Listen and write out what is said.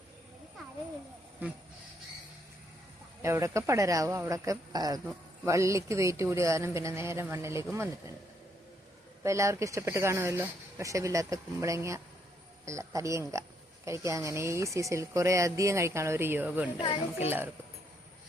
എവിടെയൊക്കെ പടരാവോ അവിടെയൊക്കെ പടർന്നു. വള്ളിക്ക് വെയിറ്റ് കൂടിയ കാരണം പിന്നെ നേരെ മണ്ണിലേക്കും വന്നിട്ടുണ്ട്. അപ്പോൾ എല്ലാവർക്കും ഇഷ്ടപ്പെട്ട് കാണുമല്ലോ. വിഷമില്ലാത്ത കുമ്പളങ്ങ അല്ല തടിയങ്ക കഴിക്കാൻ അങ്ങനെ ഈ സീസണിൽ കുറേ അധികം കഴിക്കാനുള്ള ഒരു യോഗം ഉണ്ട് നമുക്കെല്ലാവർക്കും.